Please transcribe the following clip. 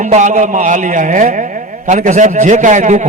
આગળમાં હાલિયા હે, કારણ કે સાહેબ જે કાંઈ દુઃખ.